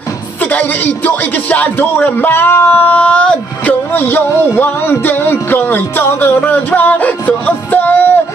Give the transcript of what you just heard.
世界で一等生かしたドラマ、この世はでかい宝島。そうさ。